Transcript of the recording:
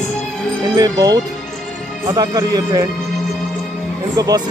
इनमें बहुत अदा करी है फ्रेंड। इनको बस।